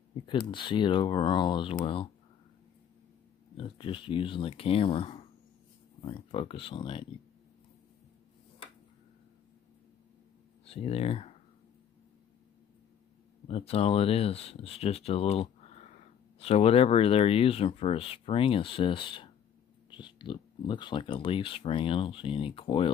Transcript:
You couldn't see it overall as well. It's just using the camera. I can focus on that. You see there? That's all it is. It's just a little... So whatever they're using for a spring assist, just looks like a leaf spring. I don't see any coil.